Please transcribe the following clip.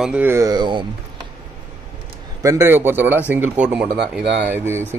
வந்து பென்ட்ரைவை பொறுத்தவரை single board மட்டும் தான். இதான் இது.